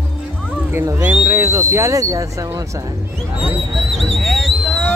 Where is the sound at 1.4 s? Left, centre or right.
Right.